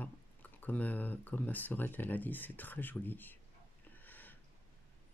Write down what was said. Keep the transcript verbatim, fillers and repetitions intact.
Comme, euh, comme ma sœurette, elle a dit, c'est très joli.